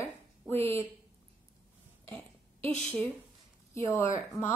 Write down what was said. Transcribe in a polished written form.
We issue your